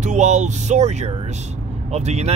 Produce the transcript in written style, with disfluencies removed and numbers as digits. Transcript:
To all soldiers of the United